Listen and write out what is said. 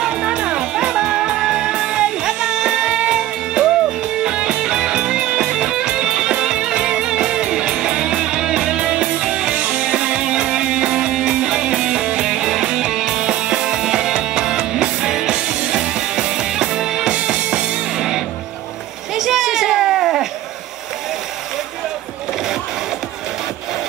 娜娜，拜拜，拜拜。谢谢。谢谢。